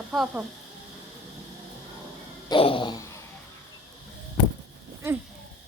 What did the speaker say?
พ่อผม